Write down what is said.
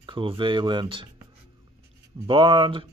covalent bond.